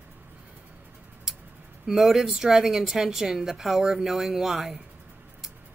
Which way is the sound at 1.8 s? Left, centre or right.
Centre.